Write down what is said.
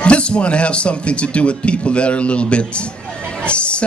This one has something to do with people that are a little bit.